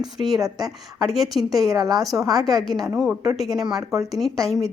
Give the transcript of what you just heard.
Free ಇರುತ್ತೆ, ಅಡುಗೆ ಚಿಂತೆ ಇರಲ್ಲ. ಸೊ ಹಾಗಾಗಿ ನಾನು ಒಟ್ಟೊಟ್ಟಿಗೆ ಮಾಡ್ಕೊಳ್ತೀನಿ ಟೈಮ್.